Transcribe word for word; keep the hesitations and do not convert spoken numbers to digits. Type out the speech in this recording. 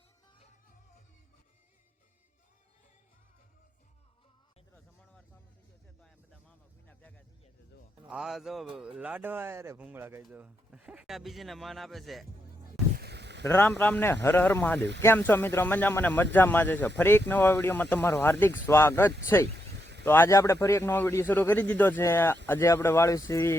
મિત્રો, જમણવાર ચાલુ થઈ ગયો છે, તો અહીંયા બધા મામા ફૂઈના ભેગા થઈ ગયા છે. જો, આ જો લાડવા અરે ભૂંગળા કઈ જો બીજીને માન આપે છે. રામ રામ ને હર હર મહાદેવ. કેમ છો મિત્રો? મજામાં ને મજામાં જ છે. ફરી એક નવા વિડીયોમાં તમારું હાર્દિક સ્વાગત છે. તો આજે આપણે ફરી એક નવો વિડીયો શરૂ કરી દીધો છે. આજે આપણે વાળી.